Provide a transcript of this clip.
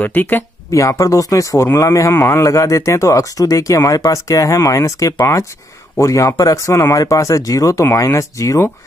ठीक है। यहाँ पर दोस्तों इस फॉर्मूला में हम मान लगा देते हैं। तो x2 देखिए हमारे पास क्या है, माइनस के 5, और यहाँ पर x1 हमारे पास है 0, तो -0।